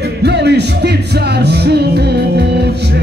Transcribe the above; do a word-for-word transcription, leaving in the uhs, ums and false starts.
Novi Šticar šumu vuče.